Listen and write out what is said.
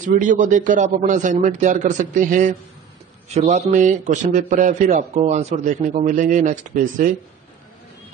इस वीडियो को देखकर आप अपना असाइनमेंट तैयार कर सकते हैं। शुरुआत में क्वेश्चन पेपर है, फिर आपको आंसर देखने को मिलेंगे नेक्स्ट पेज से।